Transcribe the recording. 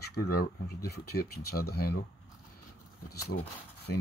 Screwdriver comes with different tips inside the handle. Got this little